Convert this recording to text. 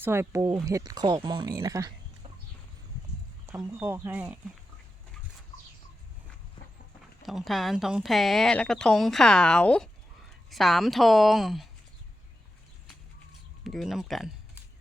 ซอยปูเห็ดคอกหมองนี้นะคะ ทำคอกให้ ทองทานทองแท้แล้วก็ทองขาว สามทอง อยู่น้ำกัน